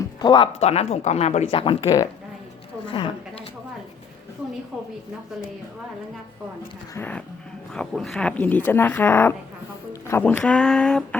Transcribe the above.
เพราะว่าต๋อนนั้นผมก็มาบริจาควันเกิด ได้ โทรมาก่อนก็ได้ เพราะว่าช่วงนี้โควิดเนาะ ก็เลยว่าระงับก่อนค่ะ ครับ ขอบคุณครับ ยินดีเจ้านะครับ ได้ค่ะ ขอบคุณค่ะ ขอบคุณครับ